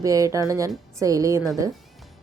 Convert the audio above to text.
രൂപയായിട്ടാണ് ഞാൻ സെയിൽ ചെയ്യുന്നത്.